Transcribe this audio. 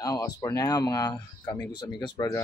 Now, as for now, mga kamigos amigos, brother.